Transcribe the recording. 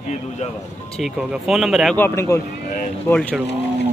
जी, दूजा बार। ठीक हो गया। फोन नंबर है को अपने कोल? बोल छोड़ो।